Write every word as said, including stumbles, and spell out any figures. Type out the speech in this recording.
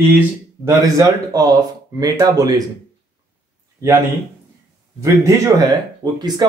Is the result of metabolism, यानी वृद्धि जो है वो किसका?